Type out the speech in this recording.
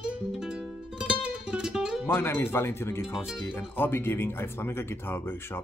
My name is Valentino Gikovski and I'll be giving a flamenco guitar workshop.